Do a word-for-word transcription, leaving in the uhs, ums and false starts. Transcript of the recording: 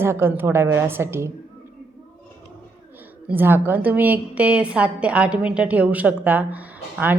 झाकण थोड्या वेळासाठी. झाकण तुम्ही एक ते सात ते आठ मिनटं ठेवू शकता. आणि.